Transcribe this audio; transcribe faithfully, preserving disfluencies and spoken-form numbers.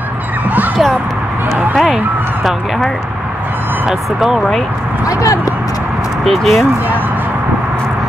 Jump. Okay, don't get hurt. That's the goal, right? I got it. Did you? Yeah.